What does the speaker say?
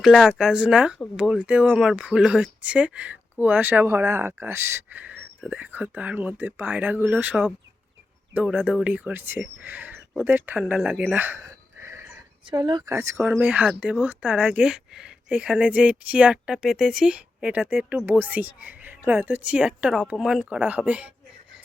মেঘলা আকাশ না বলতেও আমার ভুল হচ্ছে, কুয়াশা ভরা আকাশ। তো দেখো তার মধ্যে পায়রাগুলো সব দৌড়াদৌড়ি করছে, ওদের ঠান্ডা লাগে না। চলো কাজকর্মে হাত দেবো, তার আগে এখানে যে চেয়ারটা পেতেছি এটাতে একটু বসি, নয়তো চেয়ারটার অপমান করা হবে।